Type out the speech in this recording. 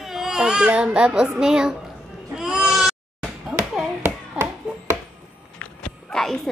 I'm blowing bubbles now. Okay. Thank you. Got you some.